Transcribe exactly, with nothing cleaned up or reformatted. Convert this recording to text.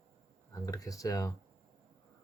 안 그렇겠어요?